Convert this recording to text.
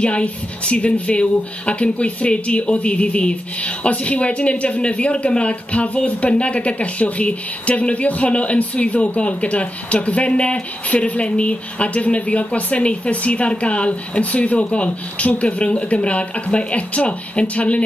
Iaith sydd yn fyw ac yn gweithredu o ddydd i ddydd. Os ych chi wedyn yn defnyddio'r Gymraeg pa fodd bynnag ag y gallwch chi, defnyddiwch honno yn swyddogol gyda dogfennau, ffurflenni a defnyddio gwasanaethau sydd ar gael yn swyddogol trwy gyfrwng y Gymraeg, ac mae eto yn tanlinellu.